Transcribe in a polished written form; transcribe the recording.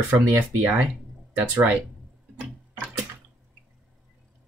From the FBI? That's right.